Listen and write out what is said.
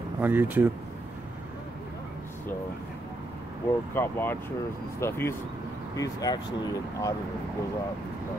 On YouTube. So, World Cop Watchers and stuff. He's actually an auditor. He goes out and